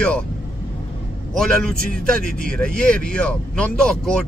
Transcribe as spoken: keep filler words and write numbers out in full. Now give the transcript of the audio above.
Io ho la lucidità di dire, ieri io non do colpa.